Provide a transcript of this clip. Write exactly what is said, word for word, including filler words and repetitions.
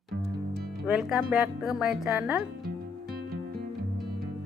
Welcome back to my channel.